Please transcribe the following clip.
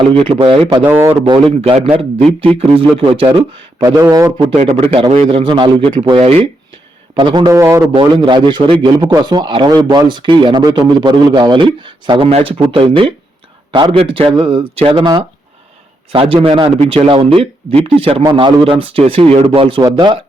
వికెట్లు పోయాయి. 10వ ఓవర్ బౌలింగ్ గార్డ్నర్ దీప్తి క్రీజులోకి వచ్చారు. 10వ ఓవర్ పూర్తయ్యేటప్పటికి 65 రన్స్ 4 వికెట్లు పోయాయి. 11వ ఓవర్ బౌలింగ్ రాజేశ్వరి. గెలుపు కోసం 60 బాల్స్కి 89 పరుగులు కావాలి. సగం మ్యాచ్ పూర్తయింది. టార్గెట్ ఛేదన సాధ్యమేనా అనిపించేలా ఉంది. దీప్తి శర్మ 4 రన్స్ చేసి 7 బాల్స్ వద్ద.